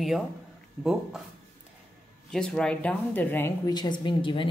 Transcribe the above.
Your book. Just write down the rank which has been given.